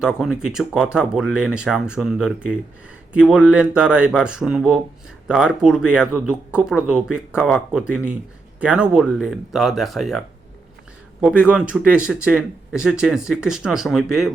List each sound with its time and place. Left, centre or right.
0.2 s speech: centre